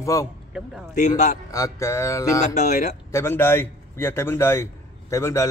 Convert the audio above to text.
Phải không? Đúng rồi. Tìm bạn. À, tìm bạn đời đó. Tìm bạn đời. Bây giờ tìm bạn đời. Tìm bạn đời.